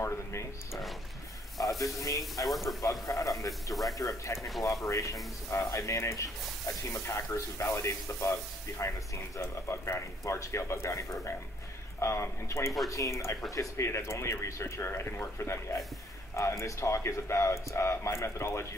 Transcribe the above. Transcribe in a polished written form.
Smarter than me, so. This is me. I work for Bugcrowd. I'm the director of technical operations. I manage a team of hackers who validates the bugs behind the scenes of a bug bounty, large-scale bug bounty program. In 2014, I participated as only a researcher. I didn't work for them yet. And this talk is about my methodology.